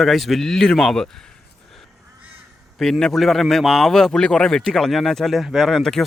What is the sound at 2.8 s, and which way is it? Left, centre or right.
A man's voice, centre.